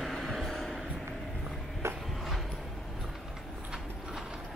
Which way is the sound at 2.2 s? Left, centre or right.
Centre.